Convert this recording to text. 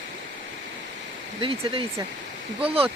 Дивіться, дивіться, болото.